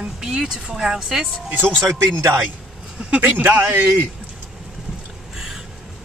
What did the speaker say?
Beautiful houses. It's also bin day. Bin day!